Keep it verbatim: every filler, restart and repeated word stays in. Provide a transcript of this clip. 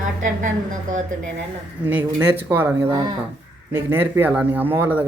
అట్టంటే పోతుండే నన్ను. నీకు నేర్చుకోవాలని కదా అక్క, నీకు నేర్పియాలని అమ్మ వాళ్ళ దగ్గర.